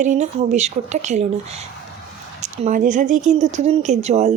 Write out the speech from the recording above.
না, ও বিস্কুটটা খেলো না। মাঝে সাঝেই কিন্তু তুতুনকে জল।